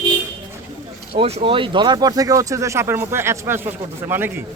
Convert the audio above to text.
ওই ধরার পর থেকে হচ্ছে যে সাপের মতো অ্যাচপাস করতেছে, মানে কি?